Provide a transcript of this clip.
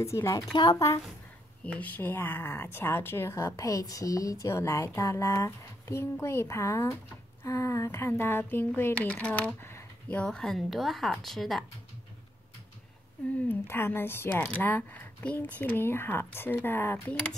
己来挑吧。于是呀，乔治和佩奇就来到了冰柜旁啊，看到冰柜里头有很多好吃的。他们选了冰淇淋，好吃的冰。